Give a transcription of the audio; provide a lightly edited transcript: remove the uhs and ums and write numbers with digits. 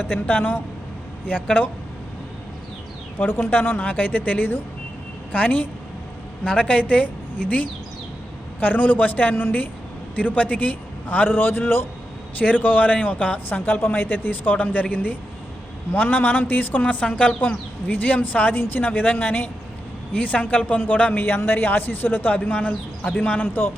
తింటానో ఎక్కడ పడుకుంటానో నాకైతే తెలీదు. కానీ నడకైతే ఇది కర్నూలు బస్ స్టాండ్ నుండి తిరుపతికి 6 రోజుల్లో చేరుకోవాలని ఒక సంకల్పం అయితే తీసుకోవడం జరిగింది. మొన్న మనం తీసుకున్న సంకల్పం విజయం సాధించిన విధంగానే ఈ సంకల్పం కూడా మీ అందరి ఆశీస్సులతో అభిమానంతో.